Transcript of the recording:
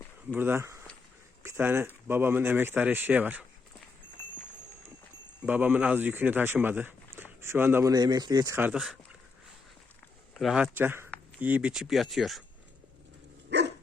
Burada bir tane babamın emektar eşeği var. Babamın az yükünü taşımadı. Şu anda bunu emekliye çıkardık. Rahatça yiyip içip yatıyor.